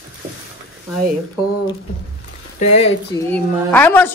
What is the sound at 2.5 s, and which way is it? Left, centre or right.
Speech, left.